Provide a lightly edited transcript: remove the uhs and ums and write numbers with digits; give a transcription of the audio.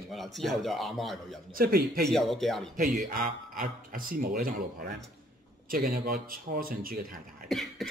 㗎啦，之後就阿媽係女人嘅。即係譬如之後嗰幾廿年，譬如阿師母咧，即係我老婆咧，最近有個初信主嘅太太。